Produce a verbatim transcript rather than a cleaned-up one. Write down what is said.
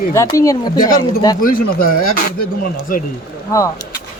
Wrapping এর মতো। দেখার মতো কোনো পজিশন আছে? একবার দুমন আছে এটি। হ্যাঁ।